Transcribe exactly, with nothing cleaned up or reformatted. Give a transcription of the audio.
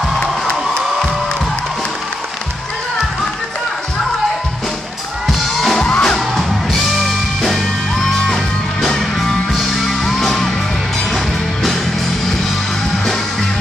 接下来 on guitar，小伟。